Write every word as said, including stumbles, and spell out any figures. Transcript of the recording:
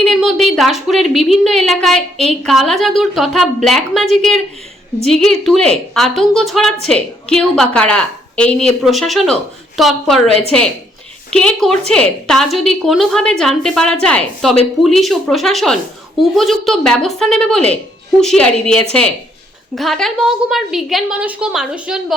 দিনের মধ্যেই দাসপুরের বিভিন্ন এলাকায় এই কালা জাদুর তথা ব্ল্যাক ম্যাজিকের জিগির তুলে আতঙ্ক ছড়াচ্ছে কেউ বা কারা। এই নিয়ে প্রশাসনও তৎপর রয়েছে। কে করছে তা যদি কোনোভাবে জানতে পারা যায়, তবে পুলিশ ও প্রশাসন উপযুক্ত ব্যবস্থা নেবে বলে হুঁশিয়ারি দিয়েছে। ঘাটাল মহকুমার বিজ্ঞান মনস্ক মানুষজন।